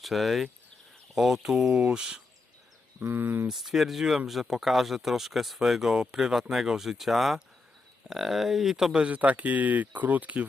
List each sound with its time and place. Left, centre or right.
0.0 s speech: centre
3.0 s speech: right
3.5 s speech: centre
9.1 s speech: right